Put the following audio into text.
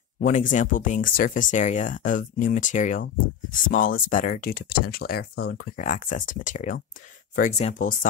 One example being surface area of new material. Small is better due to potential airflow and quicker access to material. For example,